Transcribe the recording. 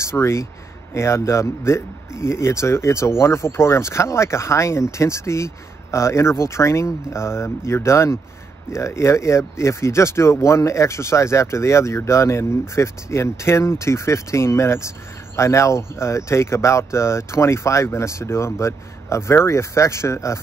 3, and it's a wonderful program. It's kind of like a high intensity interval training. You're done. If you just do it one exercise after the other, you're done in 10 to 15 minutes. I now take about 25 minutes to do them, but a very effective.